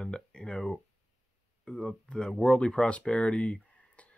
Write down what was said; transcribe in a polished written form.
you know, the worldly prosperity.